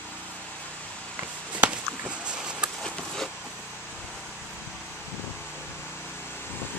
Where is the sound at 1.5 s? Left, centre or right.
Centre.